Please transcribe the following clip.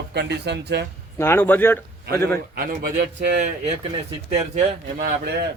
Condition છે. આનું budget, Ajaybhai? આનું બજેટ છે 1.70 છે. એમાં આપણે.